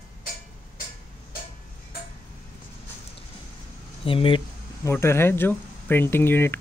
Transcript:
ये मोटर है जो प्रिंटिंग यूनिट।